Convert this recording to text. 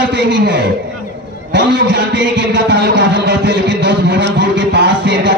से ही है। हम लोग जानते हैं कि इनका ताल्लुक आजमगढ़ से, लेकिन दोस्त बुरहानपुर के पास से इनका।